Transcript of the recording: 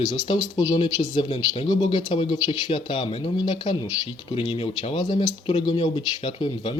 Został stworzony przez zewnętrznego boga całego wszechświata Amenomina Kanushi, który nie miał ciała, zamiast którego miał być światłem 2